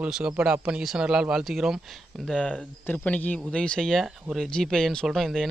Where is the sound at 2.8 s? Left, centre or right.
Left.